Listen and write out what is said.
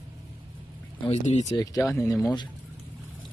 Ось дивіться, як тягне, не може.